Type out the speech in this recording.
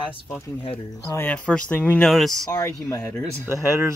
Ass fucking headers. Oh yeah, first thing we notice. R.I.P. my headers. The headers.